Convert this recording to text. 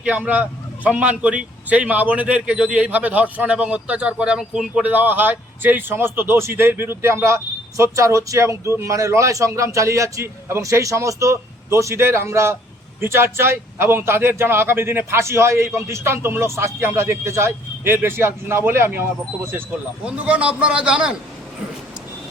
আমরা সম্মান করি, সেই মা বোনেদেরকে যদি এইভাবে ধর্ষণ এবং অত্যাচার করে এবং খুন করে দেওয়া হয়, সেই সমস্ত দোষীদের বিরুদ্ধে আমরা সোচ্চার হচ্ছি এবং মানে লড়াই সংগ্রাম চালিয়ে যাচ্ছি এবং সেই সমস্ত দোষীদের আমরা বিচার চাই এবং তাদের যেন আগামী দিনে ফাঁসি হয়, এইরকম দৃষ্টান্তমূলক শাস্তি আমরা দেখতে চাই। এর বেশি আর কিছু না বলে আমি আমার বক্তব্য শেষ করলাম। বন্ধুগণ, আপনারা জানেন।